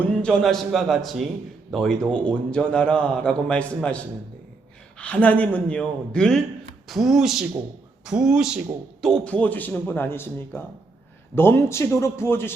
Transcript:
온전하심과 같이 너희도 온전하라 라고 말씀하시는데, 하나님은요 늘 부으시고 부으시고 또 부어주시는 분 아니십니까? 넘치도록 부어주시는.